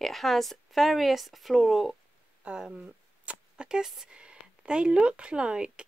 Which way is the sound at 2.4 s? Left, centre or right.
Centre.